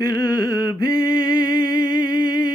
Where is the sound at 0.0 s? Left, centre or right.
Left.